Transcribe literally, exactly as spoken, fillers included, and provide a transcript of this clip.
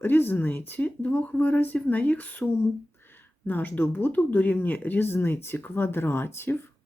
різниці двох виразів на їх суму. Наш добуток дорівнює різниці квадратів.